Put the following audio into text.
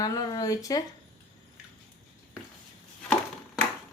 রয়েছে।